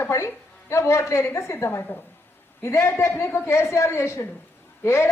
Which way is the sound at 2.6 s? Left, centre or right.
Left.